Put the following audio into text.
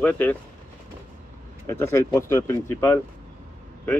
Juguetes. Este es el póster principal. ¿Veis?